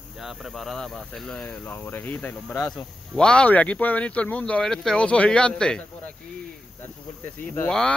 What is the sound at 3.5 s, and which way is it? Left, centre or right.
Speech, left.